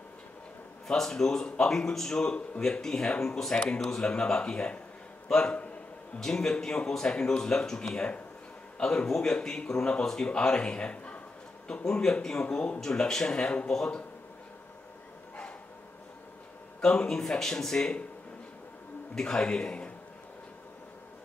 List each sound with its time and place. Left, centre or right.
0.8 s speech: centre
6.1 s speech: centre
16.8 s speech: centre
19.1 s speech: centre